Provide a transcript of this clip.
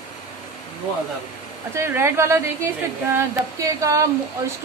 9000। अच्छा, ये रेड वाला देखिए, इस पे दबके का।